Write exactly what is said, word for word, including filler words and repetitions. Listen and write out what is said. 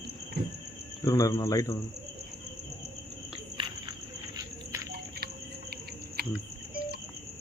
இருண்ணா இருண்ணா, light வந்து. ம்.